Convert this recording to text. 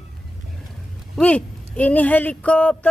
Wih, ini helikopter.